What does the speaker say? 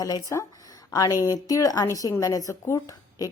घालायचा आणि तीळ आणि शेंगदाण्याचं कूट. एक.